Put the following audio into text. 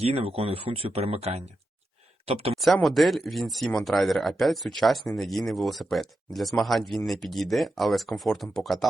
Надійно виконують функцію перемикання. Тобто Ця модель Vin Simond Rider A5 – сучасний надійний велосипед. Для змагань він не підійде, але з комфортом покататися.